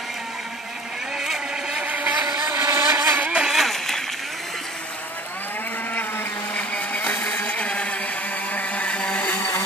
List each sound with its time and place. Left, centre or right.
1.2 s vehicle: centre
1.9 s vehicle: right
3.3 s vehicle: centre
3.5 s a sound: centre
6.5 s vehicle: left
8.5 s blender: left
9.3 s blender: left